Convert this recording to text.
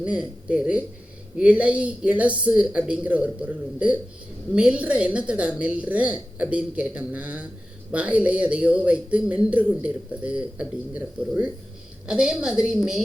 பேர். இளை, இளசு அப்படிங்கிற ஒரு பொருள் உண்டு. மெல்ற, என்னத்தடா மெல்ற அப்படின்னு கேட்டோம்னா வாயிலை எதையோ வைத்து மென்று கொண்டிருப்பது அப்படிங்கிற பொருள். அதே மாதிரி.